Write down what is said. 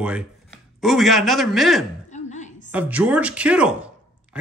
Boy. Oh, we got another Mim. Oh, nice. Of George Kittle.